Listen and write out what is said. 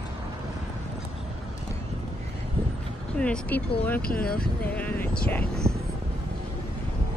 And there's people working over there on the tracks.